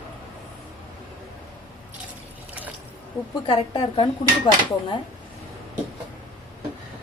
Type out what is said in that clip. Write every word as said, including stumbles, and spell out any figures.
உப்பு கரெக்டாக இருக்கான்னு குடிச்சு பார்த்துக்கோங்க.